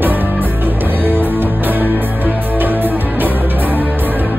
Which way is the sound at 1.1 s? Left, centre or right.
Right.